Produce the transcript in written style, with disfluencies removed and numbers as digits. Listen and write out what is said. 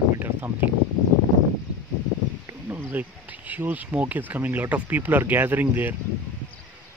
Or something. Don't know, like huge smoke is coming. Lot of people are gathering there.